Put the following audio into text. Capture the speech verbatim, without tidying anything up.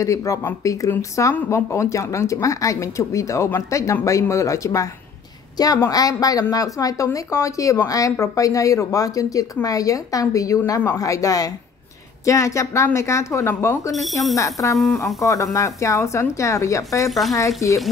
រៀបរាប់អំពីគ្រឿងផ្សំបងប្អូនចង់ដឹងច្បាស់អាចបញ្ឈប់វីដេអូបន្តិចដើម្បីមើលឲ្យច្បាស់។ ចាបង្អែមបាយដំណើបស្វាយទុំនេះក៏ជាបង្អែមប្រពៃណីរបស់ជនជាតិខ្មែរយើងតាំងពីយូរណាស់មកហើយដែរ។ ចាចាប់ដើមនៃការធ្វើដំបូងគឺនឹងខ្ញុំដាក់ត្រាំអង្ករដំណើបចោលសិនចារយៈពេលប្រហែលជា